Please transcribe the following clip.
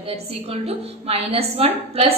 That's equal to minus 1 plus.